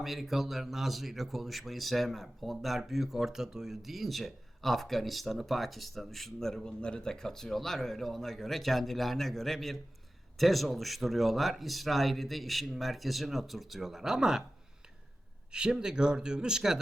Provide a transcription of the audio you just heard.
Amerikalıların ağzıyla konuşmayı sevmem. Onlar Büyük Orta Doğu deyince Afganistan'ı, Pakistan'ı, şunları bunları da katıyorlar. Öyle ona göre kendilerine göre bir tez oluşturuyorlar. İsrail'i de işin merkezine oturtuyorlar. Ama şimdi gördüğümüz kadar.